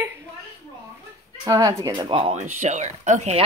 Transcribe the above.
I'll have to get the ball and show her. Okay.